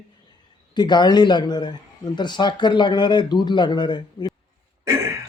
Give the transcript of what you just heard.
ती गाळणी लागणार आहे, नंतर साखर लागणार आहे, दूध लागणार आहे. म्हणजे.